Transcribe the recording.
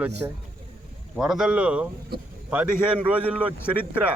వచ్చాయి. వరదల్లో 15 రోజుల్లో చరిత్ర.